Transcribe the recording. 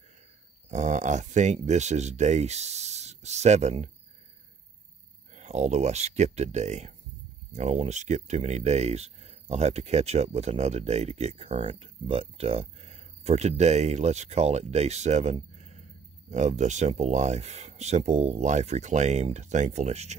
I think this is day 7, although I skipped a day. I don't want to skip too many days. I'll have to catch up with another day to get current. But for today, let's call it day 7 of the Simple Life Reclaimed Thankfulness Challenge.